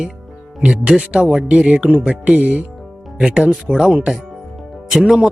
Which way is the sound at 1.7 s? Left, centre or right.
Right.